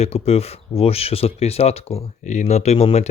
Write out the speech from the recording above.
Я купив Voge 650, і на той момент.